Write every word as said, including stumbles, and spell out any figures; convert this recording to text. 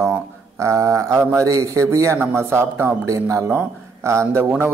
அது மாதிரி ஹெவியாக நம்ம சாப்பிட்டோம் அப்படின்னாலும் அந்த உணவு.